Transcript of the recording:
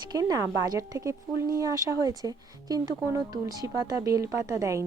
আজকে না বাজার থেকে ফুল নিয়ে আসা হয়েছে, কিন্তু কোনো তুলসী পাতা বেলপাতা দেয়নি।